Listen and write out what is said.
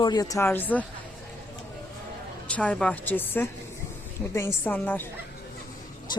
Victoria tarzı çay bahçesi. Burada insanlar.